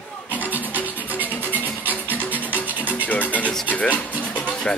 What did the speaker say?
Gördüğünüz gibi çok güzel.